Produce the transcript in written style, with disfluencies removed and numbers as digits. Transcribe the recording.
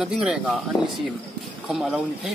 Ding renga an siem khom a lo ni thei.